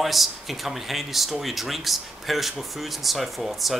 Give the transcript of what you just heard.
Ice can come in handy, store your drinks, perishable foods and so forth. So